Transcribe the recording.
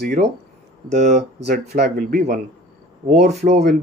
0, the Z flag will be 1. Overflow will